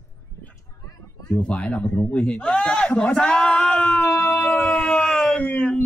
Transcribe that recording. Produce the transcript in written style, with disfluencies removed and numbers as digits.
Chưa phải là một tình huống nguy hiểm dành cho các cầu thủ.